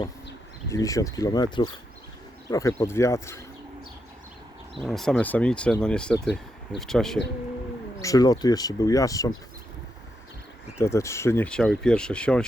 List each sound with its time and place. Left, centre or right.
0.7 s speech: centre
4.8 s speech: centre
8.0 s speech: centre
10.8 s speech: centre